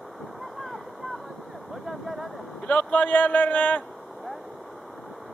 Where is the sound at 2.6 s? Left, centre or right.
Left.